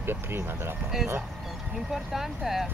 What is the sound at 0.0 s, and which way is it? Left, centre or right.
Speech, right.